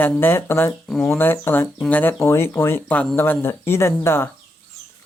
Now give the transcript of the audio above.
2 + 3 + ഇങ്ങനെ പോയി പോയി 12. ഇതെന്താ?